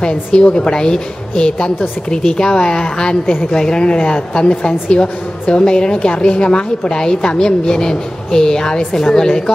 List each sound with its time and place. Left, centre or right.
0.0 s a woman's voice: left